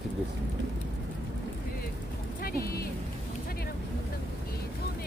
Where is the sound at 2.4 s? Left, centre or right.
Left.